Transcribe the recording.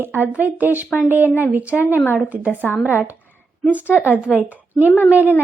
ಅದ್ವೈತ್ ದೇಶಪಾಂಡೆಯನ್ನ ವಿಚಾರಣೆ ಮಾಡುತ್ತಿದ್ದ ಸಾಮ್ರಾಟ್, ಮಿಸ್ಟರ್ ಅದ್ವೈತ್, ನಿಮ್ಮ ಮೇಲಿನ